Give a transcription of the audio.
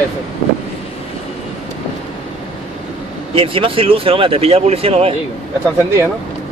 Y encima sin luces, no me te pilla la policía, no ves. Ya está encendida, ¿no?